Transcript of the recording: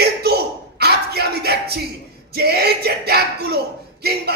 কিন্তু আজকে আমি দেখছি যে এই যে ট্যাগগুলো কিংবা